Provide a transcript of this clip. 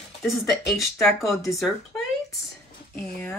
This is the Hdeco dessert plate. And